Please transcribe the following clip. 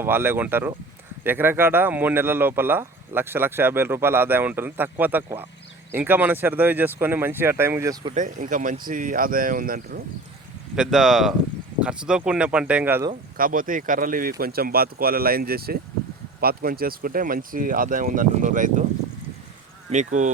వాళ్ళే కొంటారు. ఎకరకాడ 3 నెలల లోపల 1,00,000-1,50,000 రూపాయల ఆదాయం ఉంటుంది. తక్కువ తక్కువ. ఇంకా మనం శ్రద్ధ చేసుకొని మంచిగా టైం చేసుకుంటే ఇంకా మంచి ఆదాయం ఉందంటారు. పెద్ద ఖర్చుతో కూడిన పంట ఏం కాదు. కాకపోతే ఈ కర్రలు ఇవి కొంచెం బాతుకోవాలి, లైన్ చేసి బాతుకొని చేసుకుంటే మంచి ఆదాయం ఉందంటున్నారు రైతు. మీకు.